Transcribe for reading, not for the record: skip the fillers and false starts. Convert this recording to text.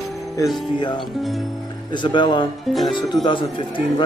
Is the Isabella, and it's a 2015.